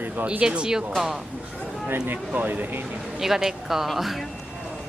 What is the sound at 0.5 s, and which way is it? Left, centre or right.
Speech, centre.